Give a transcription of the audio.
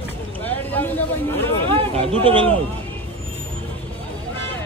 হ্যাঁ, দুটো ভেলমুড়ি।